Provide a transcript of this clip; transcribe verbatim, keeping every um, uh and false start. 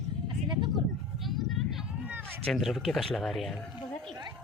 असं नका करू. चंद्रमुखी कसला भारी आहे. बघा की.